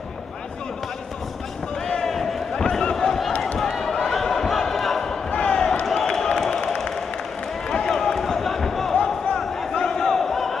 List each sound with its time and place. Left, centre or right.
1.9 s a sound: centre
3.5 s basketball bounce: centre
5.3 s basketball bounce: left
5.9 s basketball bounce: centre
6.3 s a sound: centre
7.7 s basketball bounce: centre
9.8 s battle cry: centre